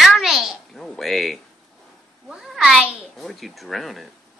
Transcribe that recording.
Drown it. No way. Why? Why would you drown it?